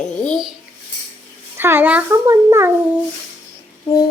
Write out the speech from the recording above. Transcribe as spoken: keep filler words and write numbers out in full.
ถ่ายดาวข้างบนหน่อย นี่